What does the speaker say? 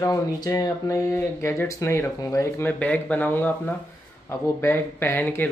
रहा हूँ नीचे अपने ये गैजेट्स नहीं रखूँगा, एक मैं बैग बनाऊँगा अपना, अब वो बैग पहन के।